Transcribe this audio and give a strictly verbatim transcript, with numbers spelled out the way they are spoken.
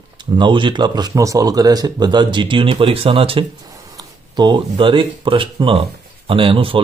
નવ જેટલા પ્રશ્નો સોલ્વ કર્યા છે. બધા જ જીટીયુની પરીક્ષાના છે. તો દરેક પ્રશ્ન અને એનું.